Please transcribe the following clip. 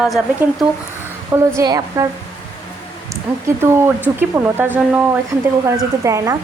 যাবে, কিন্তু হলো যে আপনার কিন্তু ঝুঁকিপূর্ণ, তার জন্য এখান থেকে ওখানে যেতে দেয় না।